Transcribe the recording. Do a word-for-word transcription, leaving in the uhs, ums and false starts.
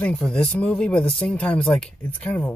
For this movie, but at the same time, it's like, it's kind of a